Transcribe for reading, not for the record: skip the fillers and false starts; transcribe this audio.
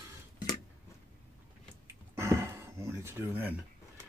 What we need to do then?